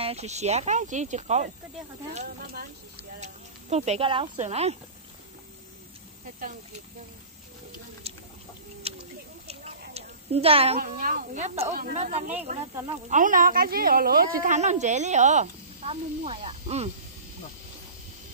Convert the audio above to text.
Chỉ xé cái chỉ có. Tôi phải cái áo sườn này. Dạ. Ông nào cái gì ở lỗ chỉ thằng nó dễ đi ở. Ừ.